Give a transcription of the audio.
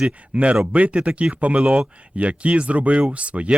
Не робити таких помилок, які зробив в своєму.